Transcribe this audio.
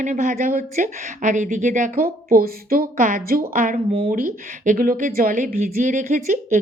ভাজা হচ্ছে। আর এদিকে দেখো পোস্ত, কাজু আর মৌরি এগুলোকে জলে ভিজিয়ে রেখেছি।